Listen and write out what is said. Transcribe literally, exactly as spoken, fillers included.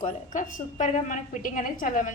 సూపర్గా మనకు ఫిట్టింగ్ అనేది చాలా.